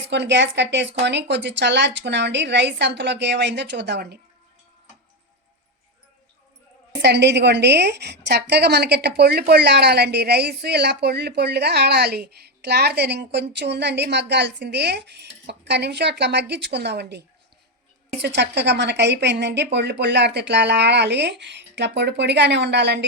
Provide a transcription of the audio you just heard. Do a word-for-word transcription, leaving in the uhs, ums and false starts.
వేసుకొని గ్యాస్ కట్టేసుకొని కొంచెం చల్లార్చుకున్నామండి. రైస్ అంతలోకి ఏమైందో చూద్దామండి. అండి ఇదిగోండి, చక్కగా మనకి ఇట్లా పొళ్ళు పొళ్ళు ఆడాలండి. రైస్ ఇలా పొళ్ళు పొళ్ళుగా ఆడాలి. ఇట్లా ఆడితే ఇంకొంచెం ఉందండి మగ్గాల్సింది. ఒక్క నిమిషం అట్లా మగ్గించుకుందామండి. రైస్ చక్కగా మనకు అయిపోయిందండి. పొళ్ళు పొళ్ళు ఆడితే ఇట్లా అలా ఆడాలి. ఇట్లా పొడి పొడిగానే ఉండాలండి.